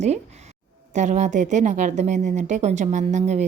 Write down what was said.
తర్వాత అయితే నాకు అర్థమైంది ఏంటంటే కొంచెం మందంగా.